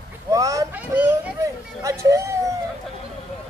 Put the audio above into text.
One, two, three. Achoo!